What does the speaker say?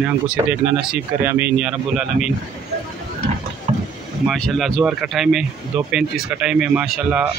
आंखों से देखना नसीब करे, आमीन या रब्बुल आलमीन। माशाअल्लाह ज़ोहर का टाइम है, 2:35 का टाइम है माशाअल्लाह।